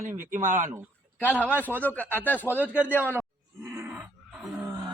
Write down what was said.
વીકી મારવાનું. કાલ હવા સોદો, અત્યારે સોદો જ કરી દેવાનો.